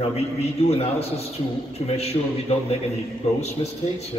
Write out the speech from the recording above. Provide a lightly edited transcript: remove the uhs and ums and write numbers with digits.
We do analysis to make sure we don't make any gross mistakes.